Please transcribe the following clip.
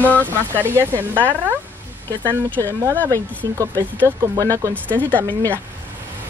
Mascarillas en barra, que están mucho de moda, 25 pesitos, con buena consistencia. Y también, mira,